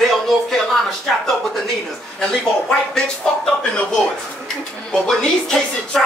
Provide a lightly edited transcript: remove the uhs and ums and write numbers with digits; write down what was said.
North Carolina strapped up with the Ninas and leave a white bitch fucked up in the woods. But when these cases drop,